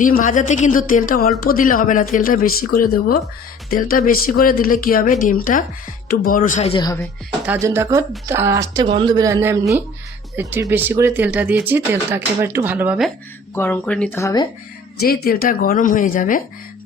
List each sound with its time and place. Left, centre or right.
0.0 s speech: left
7.4 s speech: centre
13.6 s speech: centre
15.0 s speech: left